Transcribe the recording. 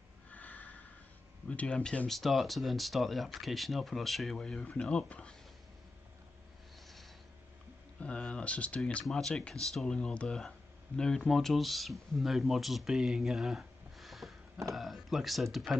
We do npm start to then start the application up, and I'll show you where you open it up. That's just doing its magic, installing all the node modules. Node modules being, like I said, dependent.